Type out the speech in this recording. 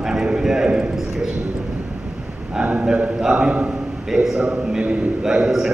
And every day I eat biscuits with that. And that Damini wakes up, maybe rises at